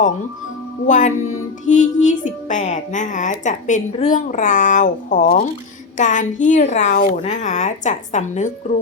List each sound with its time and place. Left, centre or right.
0.9 s music: left